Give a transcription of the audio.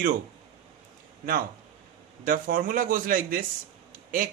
Now the formula goes like this: